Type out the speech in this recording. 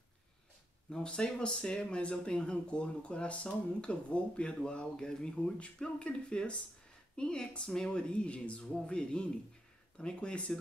Não sei você, mas eu tenho rancor no coração, nunca vou perdoar o Gavin Hood pelo que ele fez em X-Men Origins Wolverine, também conhecido